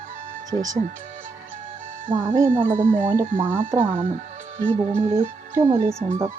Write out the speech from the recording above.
ശേഷം വാവ എന്നുള്ളത് മോന്റെ മാത്രമാണെന്നും ഈ ഭൂമിയിലെ ഏറ്റവും വലിയ സ്വന്തം.